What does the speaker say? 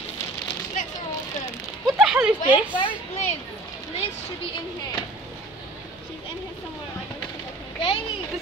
Snakes are awesome. What the hell is this? Where is Liz? Liz should be in here. She's in here somewhere. I know she's like Baby.